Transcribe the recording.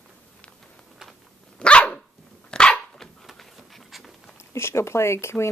You should go play Queen.